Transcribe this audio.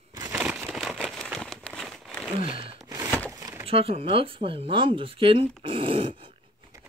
Chocolate milk's my mom, just kidding.